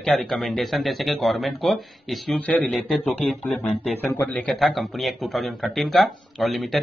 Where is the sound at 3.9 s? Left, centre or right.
Left.